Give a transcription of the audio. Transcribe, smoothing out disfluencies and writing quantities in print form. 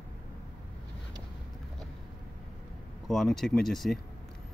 Kovanın çekmecesi.